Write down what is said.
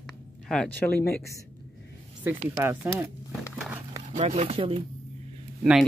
Hot chili mix, 65 cents. Regular chili, 90.